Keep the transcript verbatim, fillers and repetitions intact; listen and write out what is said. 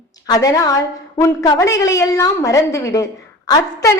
அதனால் உன் கவலைகளையெல்லாம் மறந்துவிடு. அத்தனை.